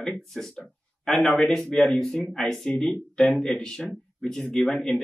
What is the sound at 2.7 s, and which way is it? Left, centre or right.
Speech, centre.